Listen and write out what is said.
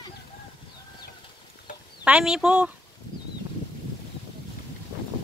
ไปหมีพู